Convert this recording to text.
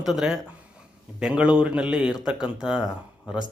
ಅಂತಂದರೆ ಬೆಂಗಳೂರಿನಲ್ಲಿ ಇರ್ತಕ್ಕಂಥ ರಸ್ತೆ.